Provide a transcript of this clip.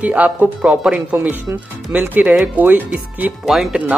कि आपको proper information मिलती रहे, कोई इसकी पॉइंट ना।